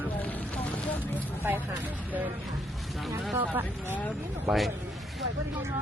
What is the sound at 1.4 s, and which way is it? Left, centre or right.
Speech, right.